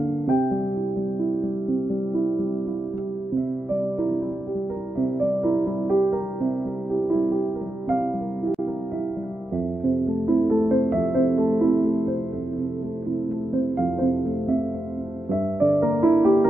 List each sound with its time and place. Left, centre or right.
0.3 s music: centre
5.0 s music: centre
5.5 s music: right
10.2 s music: right
13.9 s music: right
15.6 s music: centre
16.0 s music: right